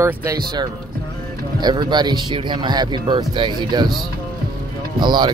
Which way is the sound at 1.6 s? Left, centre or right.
Centre.